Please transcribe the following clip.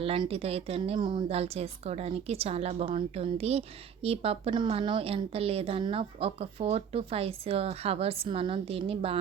అలాంటిది అయితేనే మూంగ్ దాల్ చేసుకోవడానికి చాలా బాగుంటుంది. ఈ పప్పును మనం ఎంత లేదన్నా ఒక 4 to 5 hours మనం దీన్ని బాగా.